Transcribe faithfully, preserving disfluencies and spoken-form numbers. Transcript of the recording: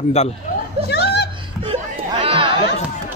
Sandal.